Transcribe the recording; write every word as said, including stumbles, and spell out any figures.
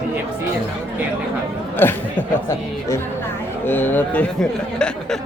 เอฟ ซี แกนเลยครับ เออเออ